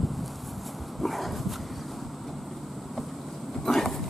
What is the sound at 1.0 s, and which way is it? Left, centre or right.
Dog, centre.